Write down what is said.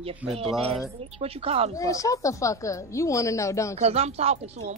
You fan ass bitch. What you calling for? Man, shut the fuck up. You want to know, don't you? Because I'm talking to him.